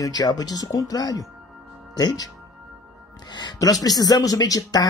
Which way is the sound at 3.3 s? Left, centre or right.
Left.